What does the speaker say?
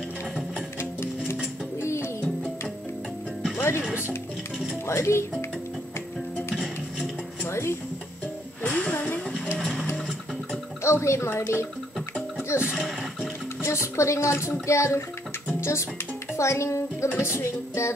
Wee. Marty? Marty? Are you running? Oh, hey, Marty. Just putting on some gather. Just finding the missing.